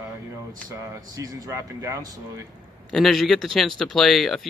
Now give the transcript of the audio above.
You know, it's season's wrapping down slowly. And as you get the chance to play a few